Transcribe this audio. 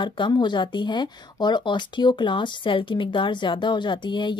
कम हो जाती है और ऑस्टियोक्लास्ट सेल की मिकदार ज़्यादा हो जाती है।